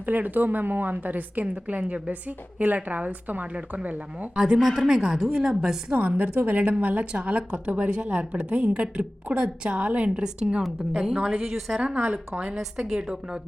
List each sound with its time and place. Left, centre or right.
0.0 s a woman's voice: right
4.5 s a woman's voice: centre
6.0 s a woman's voice: right
7.0 s a woman's voice: right
10.6 s a woman's voice: centre